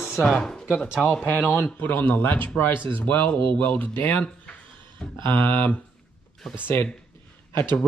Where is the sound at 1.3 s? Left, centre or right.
Left.